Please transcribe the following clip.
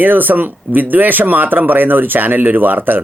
ഈ ദിവസം വിദ്വേഷം മാത്രം പറയുന്ന ഒരു ചാനലിലൊരു വാർത്ത കണ്ടു.